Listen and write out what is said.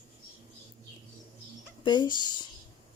5.